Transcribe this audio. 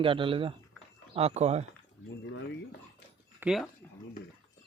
ગાંઠા લીધા આખો હે. કે.